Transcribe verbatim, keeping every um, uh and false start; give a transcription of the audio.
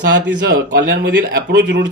वसाहतीसह कॉलन्यांमधील approach road.